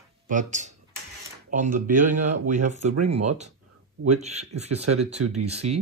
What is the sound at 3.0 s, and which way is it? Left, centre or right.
Speech, right.